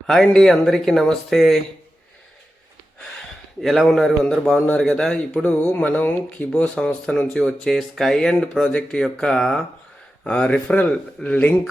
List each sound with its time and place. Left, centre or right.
0.1 s speech: centre
3.6 s speech: centre; by 11.5 s left